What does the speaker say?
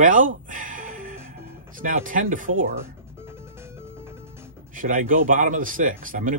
Well, it's now 10-4. Should I go bottom of the sixth? I'm going to